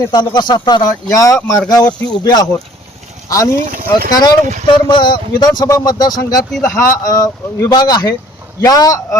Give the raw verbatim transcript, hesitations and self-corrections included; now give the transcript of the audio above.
तालुका सातारा या मार्गावरती उभे आहोत आणि अ, कराड उत्तर म विधानसभा मतदारसंघातील हा अ, विभाग आहे. या.